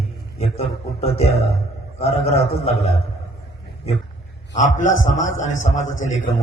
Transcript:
एकतर कुठं त्या कारागृहातच लागला. आपला समाज आणि समाजाचे लेकर.